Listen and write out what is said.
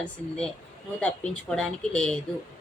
నువ్వు తప్పించుకోవడానికి లేదు.